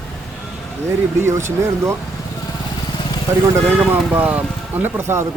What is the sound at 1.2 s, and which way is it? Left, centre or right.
Speech, right.